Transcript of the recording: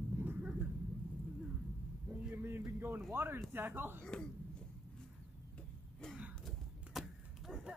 You mean we can go in the water to tackle?